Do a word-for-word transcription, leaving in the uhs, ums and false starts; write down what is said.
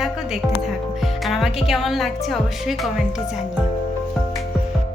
থাকো, দেখতে থাকো। আর আমাকে কেমন লাগছে অবশ্যই কমেন্টে জানিও।